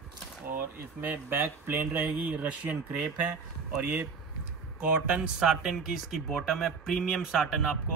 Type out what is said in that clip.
और इसमें back plane रहेगी, रशियन क्रेप है और ये कॉटन साटन की इसकी बॉटम है, प्रीमियम साटन आपको।